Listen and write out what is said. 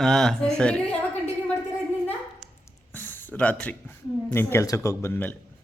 ಹಾಂ, ಸರಿ. ಯಾವಾಗ ಕಂಟಿನ್ಯೂ ಮಾಡ್ತೀರಾ ಇದನ್ನ? ರಾತ್ರಿ ನೀನು ಕೆಲ್ಸಕ್ಕೆ ಹೋಗಿ ಬಂದಮೇಲೆ.